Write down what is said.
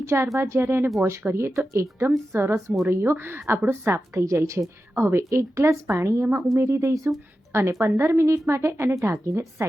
4 વાર જ્યારે એને વોશ કરીએ તો એકદમ સરસ મોરૈયો આપણો સાફ થઈ જાય છે. હવે એક ગ્લાસ પાણી એમાં ઉમેરી દઈશું અને 15 મિનિટ માટે એને ઢાંકીને સાઈડ.